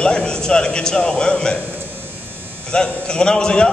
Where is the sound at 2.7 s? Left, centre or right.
Centre.